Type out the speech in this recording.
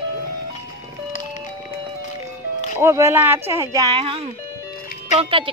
អូ បេឡាចេះយ៉ាយហងកូនកាច់។